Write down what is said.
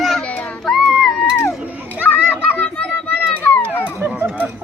Bile yani.